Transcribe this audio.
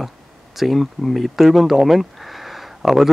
10 Meter über den Daumen. Aber